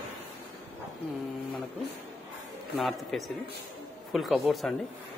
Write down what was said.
మనకు north face ఇది. Full cupboards అండి.